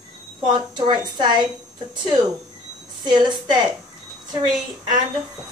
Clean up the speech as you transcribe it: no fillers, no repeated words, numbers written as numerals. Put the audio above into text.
Point to right side for 2. Sailor step. 3 and